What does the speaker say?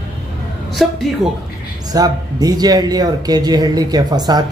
सब ठीक होगा। सब डीजे हल्ली और केजी हल्ली के फसाद।